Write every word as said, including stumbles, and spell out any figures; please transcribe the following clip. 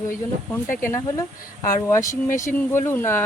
ওই জন্য ফোনটা কেনা হলো। আর ওয়াশিং মেশিন বলুন।